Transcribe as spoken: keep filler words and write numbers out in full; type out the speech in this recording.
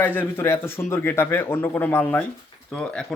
প্রাইজের ভিতরে এত সুন্দর গেট আপে অন্য কোনো মাল নাই। তো এখন।